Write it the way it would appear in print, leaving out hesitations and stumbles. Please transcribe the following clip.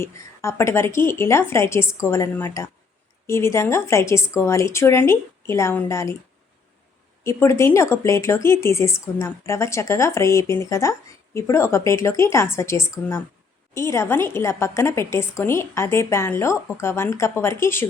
అప్పటి వరకు ఇలా ఫ్రై చేసుకోవాలన్నమాట. ఈ విధంగా ఫ్రై చేసుకోవాలి. చూడండి, ఇలా ఉండాలి. ఇప్పుడు దీన్ని ఒక ప్లేట్లోకి తీసేసుకుందాం. రవ్వ చక్కగా ఫ్రై అయిపోయింది కదా. ఇప్పుడు ఒక ప్లేట్లోకి ట్రాన్స్ఫర్ చేసుకుందాం. ఈ రవ్వని ఇలా పక్కన పెట్టేసుకొని అదే ప్యాన్లో ఒక 1 కప్ వరకు షుగర్.